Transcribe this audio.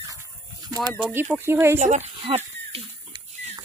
মই বগী পক্ষী হৈ আহিছোঁ। লগত।